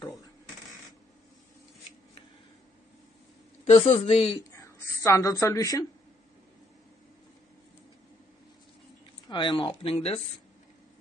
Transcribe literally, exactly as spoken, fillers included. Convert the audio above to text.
This is the standard solution. I am opening this.